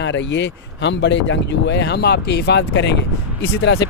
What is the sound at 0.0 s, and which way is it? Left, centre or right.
Speech, left.